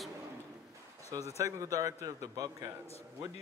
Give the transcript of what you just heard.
So as the technical director of the Bobcats, what do